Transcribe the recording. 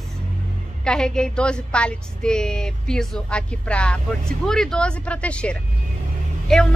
Carreguei 12 pallets de piso aqui para Porto Seguro e 12 para Teixeira. Eu